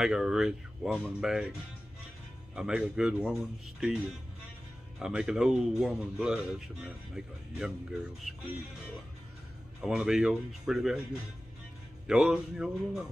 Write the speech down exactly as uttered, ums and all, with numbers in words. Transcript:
Make a rich woman beg. I make a good woman steal. I make an old woman blush, and I make a young girl squeal. I want to be yours, pretty baby, yours and yours alone.